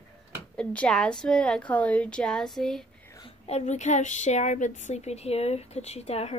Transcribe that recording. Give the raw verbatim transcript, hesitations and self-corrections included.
Jasmine, I call her Jazzy. And we kind of share. I've been sleeping here because she's at her.